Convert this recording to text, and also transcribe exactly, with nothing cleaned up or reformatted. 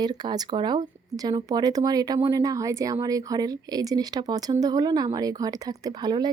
কাজ করাও, যেন পরে তোমার এটা মনে না হয় যে আমার এই ঘরের এই জিনিসটা পছন্দ হলো না, আমার এই ঘরে থাকতে ভালো লাগে।